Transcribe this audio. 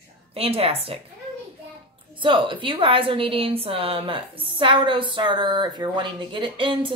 Fantastic. So if you guys are needing some sourdough starter, if you're wanting to get it into